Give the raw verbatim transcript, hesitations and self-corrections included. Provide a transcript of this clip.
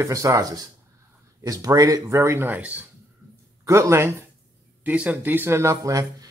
Different sizes. It's braided very nice. Good length, decent, decent enough length.